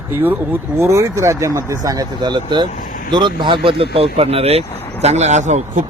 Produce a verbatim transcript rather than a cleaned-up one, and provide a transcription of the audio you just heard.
उर्वरित राज्यामध्ये सांगायचं झालं तर दररोज भाग बदलत पाऊस पडणार आहे. चांगला असा खूप.